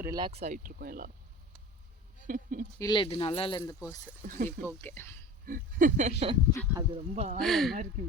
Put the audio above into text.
Relax ஆகிட்டு இருக்கோம் எல்லாரும். இல்லை, இது நல்லா இல்லை இந்த போஸ். இப்போ ஓகே. அது ரொம்ப ஆழமா இருக்கு.